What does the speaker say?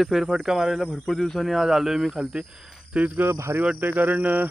फेरफटका मारायला भरपूर दिवसांनी आज आलो आहे मी खालती, ते इतकं भारी वाटतंय कारण.